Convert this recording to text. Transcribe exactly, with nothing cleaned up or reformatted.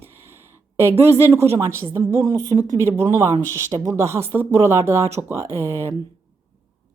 E, gözlerini kocaman çizdim. Burnu sümüklü bir burnu varmış işte. Burada hastalık buralarda daha çok e,